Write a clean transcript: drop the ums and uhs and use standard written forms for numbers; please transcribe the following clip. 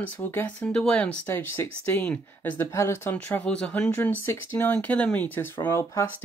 Will get underway on stage 16 as the peloton travels 169 kilometres from El Pasty